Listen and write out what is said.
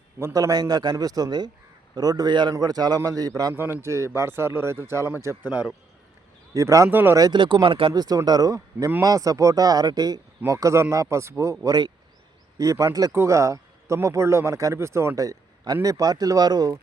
గుంతలమయంగా కనిపిస్తుంది. రోడ్డు వేయాలని కూడా చాలామంది ఈ ప్రాంతం నుంచి బాటసార్లు, రైతులు చాలామంది చెప్తున్నారు. ఈ ప్రాంతంలో రైతులు ఎక్కువ మనకు కనిపిస్తూ ఉంటారు. నిమ్మ, సపోటా, అరటి, మొక్కజొన్న, పసుపు, వరి ఈ పంటలు ఎక్కువగా తుమ్మపూడిలో మనకు కనిపిస్తూ ఉంటాయి. అన్ని పార్టీల వారు.